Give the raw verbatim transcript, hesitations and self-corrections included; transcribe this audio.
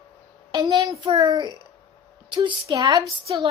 And then for two scabs to